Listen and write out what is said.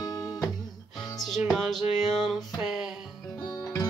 Si je marche, en enfer.